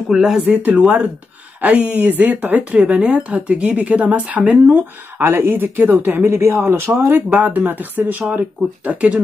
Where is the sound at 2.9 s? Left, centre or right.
Right.